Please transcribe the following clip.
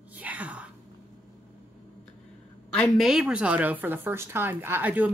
Yeah. I made risotto for the first time. I do a